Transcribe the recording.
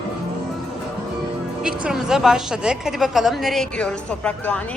İlk turumuza başladık. Hadi bakalım nereye giriyoruz Toprak Doğan?